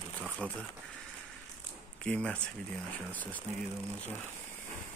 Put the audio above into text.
Otaqlıdır. Qiymət videonun aşağı hissəsində qeyd olunacaq.